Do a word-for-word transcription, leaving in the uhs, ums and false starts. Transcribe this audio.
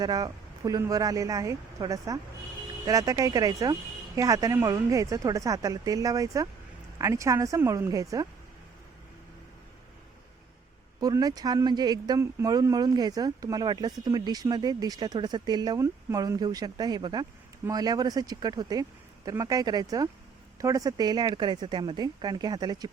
जरा फुलून वर आलेला आहे थोडासा. तर आता काय करायचं, हे हाताने मळून घ्यायचं, थोडंसं हाताला तेल लावायचं आणि छान असं मळून घ्यायचं. पूर्ण छान म्हणजे एकदम मळून मळून घ्यायचं. तुम्हाला वाटलं तर तुम्ही डिशमध्ये डिशला थोडंसं तेल लावून मळून घेऊ शकता. हे बघा, मळल्यावर असं चिकट होते. तर मग काय करायचं, थोडंसं तेल ॲड करायचं त्यामध्ये, कारण की हाताला चिप.